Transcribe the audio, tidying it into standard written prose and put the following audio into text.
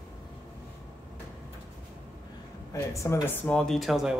Some of the small details I